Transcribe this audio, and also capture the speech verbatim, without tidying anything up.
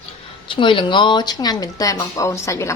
ឈ្ងុយល្ងឆ្ងាញ់មែនតើបងប្អូនសាច់វាឡើង។